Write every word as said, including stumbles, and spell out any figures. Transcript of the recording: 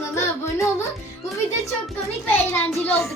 Kanala abone olun. Bu video çok komik ve eğlenceli oldu.